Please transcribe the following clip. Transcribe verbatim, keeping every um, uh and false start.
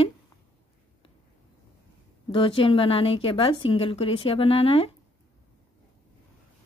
दो चेन बनाने के बाद सिंगल क्रोशिया बनाना है।